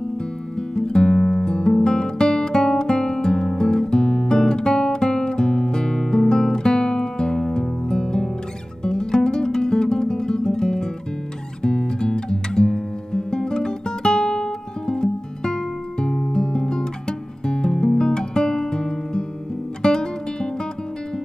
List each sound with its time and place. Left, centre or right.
0.6 s music: centre
8.8 s guitar: centre
16.3 s music: centre
17.5 s guitar: centre
19.8 s music: centre